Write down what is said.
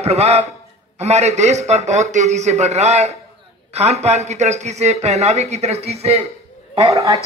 प्रभाव हमारे देश पर बहुत तेजी से बढ़ रहा है। खान पान की दृष्टि से, पहनावे की दृष्टि से और।